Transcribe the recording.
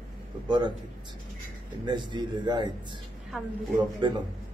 ببركة الناس دي اللي دعت الحمد لله. وربنا.